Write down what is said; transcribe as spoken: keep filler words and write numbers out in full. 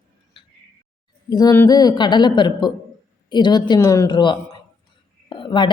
இது வந்து கடலைப்பருப்பு இருபத்தி மூணு ரூபா. வடை.